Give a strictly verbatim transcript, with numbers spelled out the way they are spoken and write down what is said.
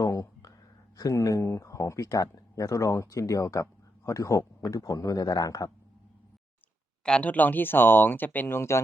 ลง ครึ่งหนึ่งของพิกัดยาทดลองเช่นเดียวกับข้อที่ หกบันทึกผลในตารางครับ การทดลองที่ สอง จะเป็นวงจร